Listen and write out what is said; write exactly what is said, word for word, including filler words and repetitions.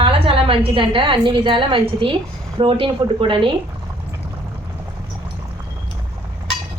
చాలా చాలా మంచిదంట, అన్ని విధాలా మంచిది, ప్రోటీన్ ఫుడ్ కూడాని.